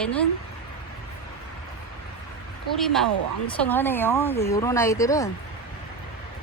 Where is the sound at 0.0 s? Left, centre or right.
Centre.